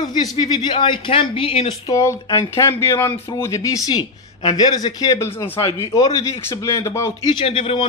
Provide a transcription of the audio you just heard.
Of this VVDI can be installed and can be run through the PC, and there is a cables inside. We already explained about each and every one.